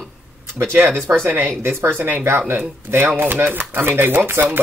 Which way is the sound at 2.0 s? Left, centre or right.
Right.